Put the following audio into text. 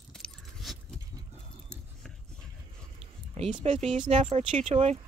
Are you supposed to be using that for a chew toy?